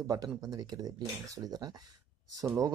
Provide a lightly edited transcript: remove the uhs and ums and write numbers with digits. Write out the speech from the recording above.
பட்டனுக்கு வந்து வைக்கிறது எப்படின்னு வந்து சொல்லித்தரேன். So logo.